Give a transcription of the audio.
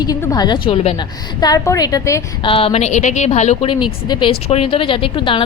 কিন্তু ভাজা চলবে না। তারপর এটাতে মানে এটাকে ভালো করে মিক্সিতে পেস্ট করে নিতে হবে, যাতে একটু দানা।